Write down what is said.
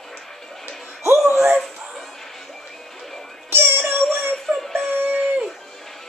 Holy fuck! Get away from me!